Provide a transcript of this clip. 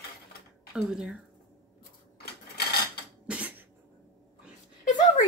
Over there. It's over.